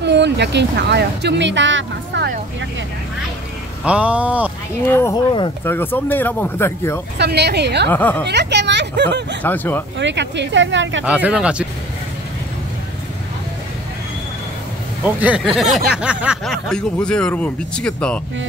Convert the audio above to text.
문 여기 나와요. 줍니다. 봤어요. 이렇게. 아, 우와, 헐. 자, 이거 썸네일 한 번만 할게요. 썸네일이요? 이렇게만. 잠시만. 우리 같이 세 명 같이. 아, 세 명 같이. 오케이. 이거 보세요, 여러분. 미치겠다. 네.